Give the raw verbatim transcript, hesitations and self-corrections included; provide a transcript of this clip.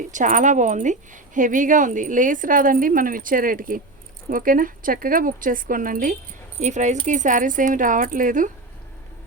చాలా బాగుంది, హెవీగా ఉంది. లేస్ రాదండి మనం ఇచ్చే రేటుకి, ఓకేనా? చక్కగా బుక్ చేసుకోండి. ఈ ప్రైస్కి ఈ శారీస్ ఏమి రావట్లేదు.